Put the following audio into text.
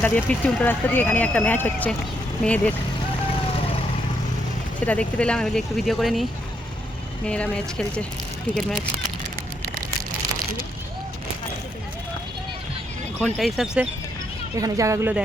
দিয়ে ফিরছি উল্টো রাস্তা দিয়ে, এখানে একটা ম্যাচ হচ্ছে মেয়েদের, সেটা দেখতে পেলাম। আমি একটু ভিডিও করে নিই। মেয়েরা ম্যাচ খেলছে, ক্রিকেট ম্যাচ। ঘন্টা হিসাবসে এখানে জায়গাগুলো দেয়।